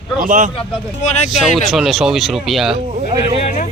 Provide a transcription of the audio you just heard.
1424 રૂપિયા.